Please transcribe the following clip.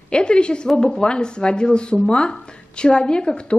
Это вещество буквально сводило с ума человека, кто